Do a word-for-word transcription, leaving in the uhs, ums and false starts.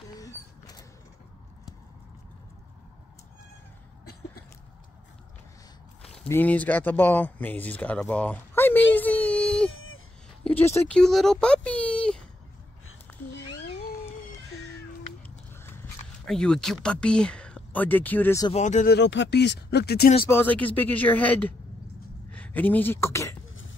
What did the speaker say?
Beanie's got the ball. Maisie's got a ball. Hi, Maisie. You're just a cute little puppy. Are you a cute puppy? Oh, the cutest of all the little puppies. Look, the tennis ball's like as big as your head. Ready, Maisie? Go get it.